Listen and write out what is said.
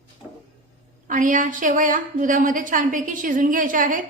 आणि या शेवया दुधामध्ये छानपैकी शिजून घ्यायच्या आहेत.